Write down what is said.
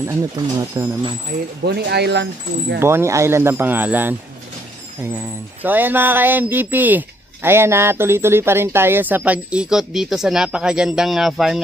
Ano itong mga to naman? Ay, Bonny Island po yan. Bonny Island ang pangalan. Ayan. So ayan mga ka-MVP. Ayan na, tuloy-tuloy pa rin tayo sa pag-ikot dito sa napakagandang farm.